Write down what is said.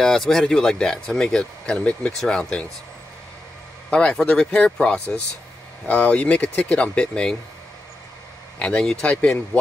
So we had to do it like that. So make it kind of mix around things. All right, for the repair process, you make a ticket on Bitmain, and then you type in